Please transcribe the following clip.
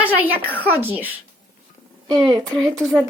Uważaj, jak chodzisz. Trochę tu za